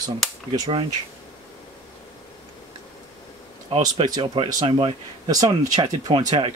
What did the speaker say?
On biggest range. I expect it to operate the same way. Now, someone in the chat did point out it